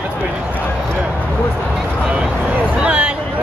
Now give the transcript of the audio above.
Come on.